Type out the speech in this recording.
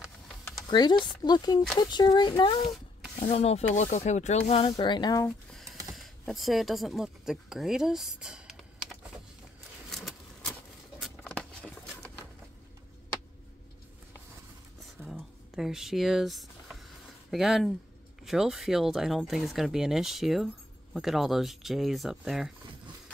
Greatest looking picture right now. I don't know if it'll look okay with drills on it, but right now, I'd say it doesn't look the greatest. So there she is. Again, drill field I don't think is going to be an issue. Look at all those J's up there.